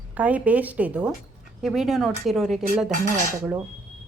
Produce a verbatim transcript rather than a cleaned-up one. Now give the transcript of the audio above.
ಕಾಯಿ ಪೇಸ್ಟ್ ಇದು. ಈ ವಿಡಿಯೋ ನೋಡ್ತಿರೋರಿಗೆಲ್ಲ ಧನ್ಯವಾದಗಳು.